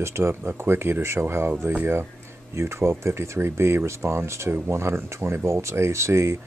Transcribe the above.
Just a quickie to show how the U1253B responds to 120 volts AC.